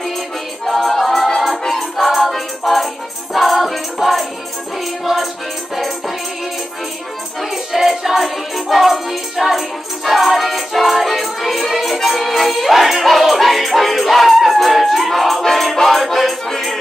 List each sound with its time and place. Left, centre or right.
0.7 s music: centre
7.5 s music: centre